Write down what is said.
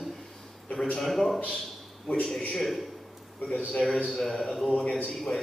The return box, which they should, because there is a law against e-waste.